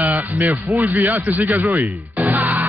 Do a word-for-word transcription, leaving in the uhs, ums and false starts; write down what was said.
Με φουλ διάθεση για ζωή.